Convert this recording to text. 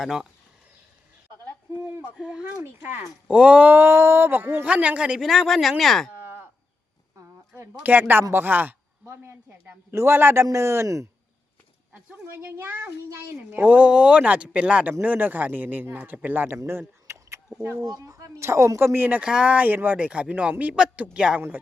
เนาะ บักละคุ้งบักคุ้งเฮานี่ค่ะ โอ้บักฮุงพันธุ์หยังค่ะนี่พี่นางพันธุ์หยังเนี่ย เอิ้นบ่ แขกดำบ่ค่ะ บ่แม่นแขกดำ หรือว่าลาดดำเนิน อันซุ่มหน่วยยาวๆใหญ่ๆนี่แหม่ โอ้ น่าจะเป็นลาดดำเนินเด้อค่ะนี่น่าจะเป็นลาดดำเนิน โอ้ ชะอมก็มี ชะอมก็มีนะคะ เห็นว่าเด็กค่ะพี่น้องมีเบิดทุกอย่างมันเนาะ